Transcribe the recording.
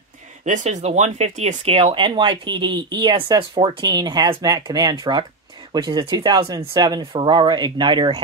This is the 1/50th scale NYPD ESS-14 Hazmat Command Truck, which is a 2007 Ferrara Igniter.